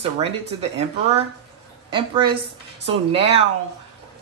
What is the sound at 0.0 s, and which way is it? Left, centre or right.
Speech, centre.